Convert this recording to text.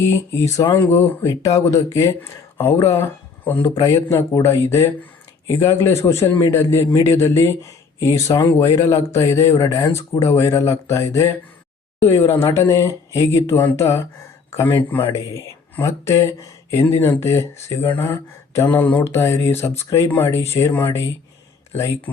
ಈ ಸಾಂಗು ಹಿಟ್ಟಾಗೋದಕ್ಕೆ ಅವರ ಒಂದು ಪ್ರಯತ್ನ ಕೂಡ ಇದೆ. ಈಗಾಗಲೇ ಸೋಷಿಯಲ್ ಮೀಡಿಯಾದಲ್ಲಿ ಈ ಸಾಂಗ್ ವೈರಲ್ ಆಗ್ತಾ ಇದೆ. ಇವರ ಡ್ಯಾನ್ಸ್ ಕೂಡ ವೈರಲ್ ಆಗ್ತಾ ಇದೆ. ಇವರ ನಟನೆ ಹೇಗಿತ್ತು ಅಂತ ಕಮೆಂಟ್ ಮಾಡಿ. ಮತ್ತೆ ಎಂದಿನಂತೆ ಸಿಗೋಣ. ಚಾನಲ್ ನೋಡ್ತಾ ಇರಿ, ಸಬ್ಸ್ಕ್ರೈಬ್ ಮಾಡಿ, ಶೇರ್ ಮಾಡಿ, ಲೈಕ್.